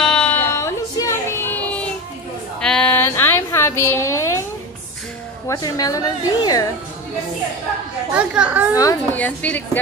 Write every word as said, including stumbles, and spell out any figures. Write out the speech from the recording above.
Wow, looks yummy. And I'm having watermelon and beer. I got Oh, yan, Felix.